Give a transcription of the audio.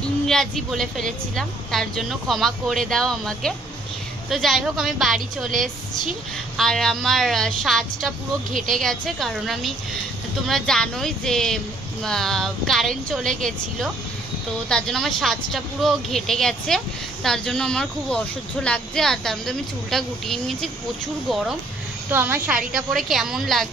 ইংরাজি বলে ফেলেছিলাম, তার জন্য ক্ষমা করে দাও আমাকে। তো যাই হোক, আমি বাড়ি চলে এসেছি। আর আমার সাজটা পুরো ঘেটে গেছে, কারণ আমি, তোমরা জানোই যে কারেন্ট চলে গেছিলো, তো তার জন্য আমার সাজটা পুরো ঘেটে গেছে, তার জন্য আমার খুব অসহ্য লাগছে। আর তার মধ্যে আমি চুলটা গুটিয়ে নিয়েছি, প্রচুর গরম। তো আমার শাড়িটা পরে কেমন লাগছে?